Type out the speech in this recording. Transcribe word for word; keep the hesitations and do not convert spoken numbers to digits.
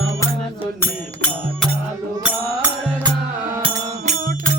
మనసునే పాటాలు వాడరా. ఓటు.